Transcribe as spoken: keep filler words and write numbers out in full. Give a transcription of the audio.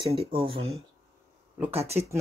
In the oven. Look at it now.